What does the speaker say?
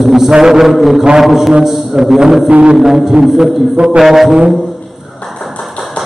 As we celebrate the accomplishments of the undefeated 1950 football team.